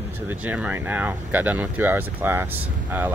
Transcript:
To the gym right now. Got done with 2 hours of class.